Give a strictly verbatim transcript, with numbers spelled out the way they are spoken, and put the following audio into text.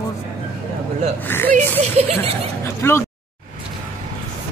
Have a look. Vlog.